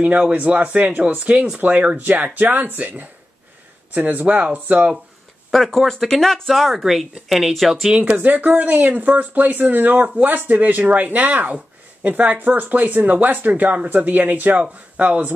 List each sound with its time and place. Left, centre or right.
0.0 s speech: right
5.5 s speech: centre
8.0 s speech: right